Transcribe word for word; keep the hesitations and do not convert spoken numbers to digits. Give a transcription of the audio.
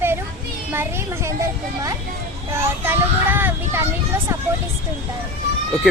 పేరు మర్రి మహేందర్ కుమార్. ఆ, తను కూడా వీటన్నిటిలో సపోర్ట్ ఇస్తుంటారు. ఓకే.